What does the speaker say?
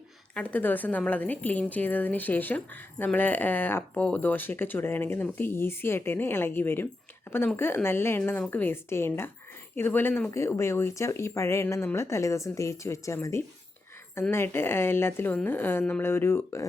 അടുത്ത ദിവസം നമ്മളതിനെ ക്ലീൻ ചെയ്തതിന് ശേഷം നമ്മൾ അപ്പോ ദോശയൊക്കെ ചുടുകയാണെങ്കിൽ നമുക്ക് ഈസി ആയിട്ട് തന്നെ ഇളകി വരും. അപ്പോൾ നമുക്ക് നല്ല എണ്ണ നമുക്ക് വേസ്റ്റ് ചെയ്യേണ്ട. ഇതുപോലെ നമുക്ക് ഉപയോഗിച്ച ഈ പഴയ എണ്ണ നമ്മൾ തലേദിവസം തേച്ച് വെച്ചാൽ മതി. നന്നായിട്ട് എല്ലാത്തിലും ഒന്ന് നമ്മളൊരു